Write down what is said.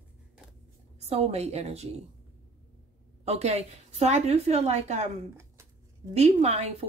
Soulmate energy. Okay, so I do feel like be mindful.